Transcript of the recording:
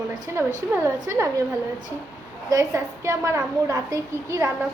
কেমন আছেন? অবশ্যই ভালো আছেন, আমিও ভালো আছি। গাইস, আজকে আমার আম্মু রাতে কি কি রান্না